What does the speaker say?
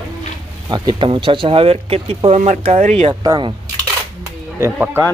Aquí están, muchachas, a ver qué tipo de mercadería están empacando.